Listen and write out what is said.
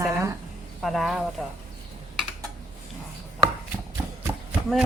ใส่น้ำปลาร้าว่าเถอะ ไม่